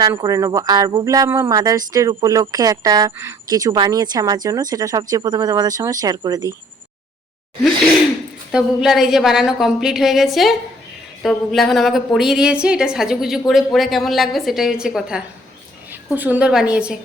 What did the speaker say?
স্নান করে নেবো। আর বুবলা আমার মাদার্স ডের উপলক্ষে একটা কিছু বানিয়েছে আমার জন্য, সেটা সবচেয়ে প্রথমে তোমাদের সঙ্গে শেয়ার করে দিই। তো বুবলার এই যে বানানো কমপ্লিট হয়ে গেছে। তো বুবলা এখন আমাকে পরিয়ে দিয়েছে। এটা সাজুগুজু করে পরে কেমন লাগবে সেটাই হচ্ছে কথা। খুব সুন্দর বানিয়েছে।